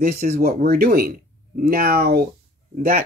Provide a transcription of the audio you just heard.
This is what we're doing. Now, that